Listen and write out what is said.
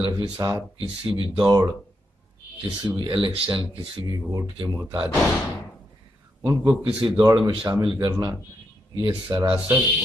रफ़ी साहब किसी भी दौड़, किसी भी इलेक्शन, किसी भी वोट के मोहताज नहीं हैं। उनको किसी दौड़ में शामिल करना ये सरासर।